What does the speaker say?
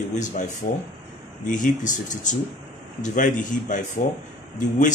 The waist by 4. The hip is 52. Divide the hip by 4. The waist.